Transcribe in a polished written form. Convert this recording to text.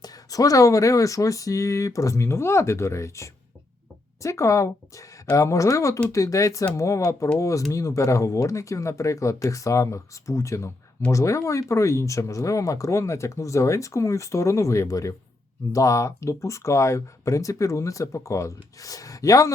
Схоже, говорили щось і про зміну влади, до речі. Цікаво. Можливо, тут йдеться мова про зміну переговорників, наприклад, тих самих з Путіном. Можливо, і про інше. Можливо, Макрон натякнув Зеленському і в сторону виборів. Да, допускаю. В принципі, руни це показують. Явно.